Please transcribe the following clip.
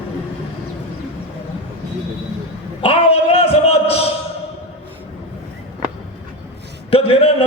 આ વગડા સમાજ કે જેના.